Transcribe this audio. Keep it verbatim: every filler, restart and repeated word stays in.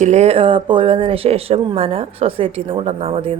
പോയി വന്നതിന് ശേഷം ഉമ്മാനെ സൊസൈറ്റിയിൽ നിന്ന് കൊണ്ടുവന്നാൽ മതി.